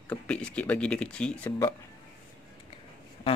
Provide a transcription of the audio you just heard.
Kepit sikit bagi dia kecil sebab.